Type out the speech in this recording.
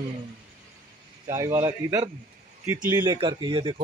चाय वाला किधर कितली लेकर के, ये देखो।